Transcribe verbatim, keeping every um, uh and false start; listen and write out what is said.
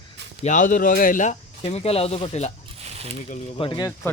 ಯಾವುದು ರೋಗ ಇಲ್ಲ, ಕೆಮಿಕಲ್ ಯಾವುದು ಕೊಟ್ಟಿಲ್ಲ. ಕೆಮಿಕಲ್. ಕೊಟ್ಟಿಗೆ.